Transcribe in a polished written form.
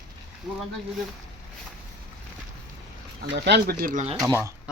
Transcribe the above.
உங்களுக்கு வந்து இது அந்த ஃபேன் பெட்டி இருக்குல்லங்க. ஆமாம்.